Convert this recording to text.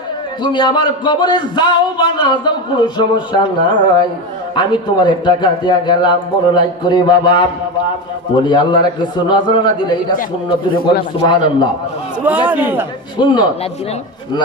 তুমি আমার কবরে যাও বা না যাও কোনো সমস্যা নাই, আমি তোমার টাকা দিয়া গেলাম, মনে রাখ করে বাবা। বলি আল্লাহর কিছু নজরানা দিলে এটা সুন্নত, করে সুবহানাল্লাহ। সুন্নত।